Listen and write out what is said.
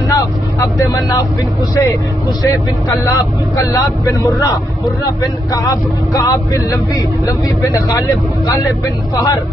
Manaf, Abd Manaf bin Qusay, Qusay bin Kilab, Kilab bin Murrah, Murrah bin Ka'ab, Ka'ab bin Lawi, Lawi bin Ghalib, Ghalib bin Fahr.